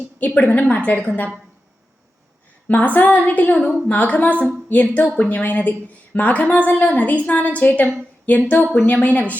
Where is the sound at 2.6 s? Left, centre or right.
Left.